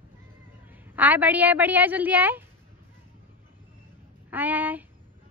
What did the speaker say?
आए बढ़िया है, बढ़िया है, जल्दी आए आए आए आए।